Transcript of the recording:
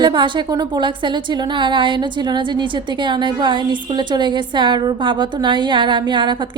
বাসায় কোনো পোলাক সেলও ছিল না, আর আয়নও ছিল না যে নিচের থেকে আনাইবো। আয়ন স্কুলে চলে গেছে, আর ওর বাবা তো নাই। আর আমি আরাফাতকে